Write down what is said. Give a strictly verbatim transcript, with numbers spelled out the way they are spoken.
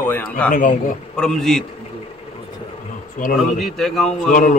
यहाँ का अपने गांव का परमजीत। परमजीत है गांव।